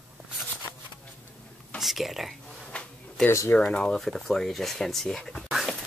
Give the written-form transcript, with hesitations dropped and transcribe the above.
Scared her. There's urine all over the floor, you just can't see it.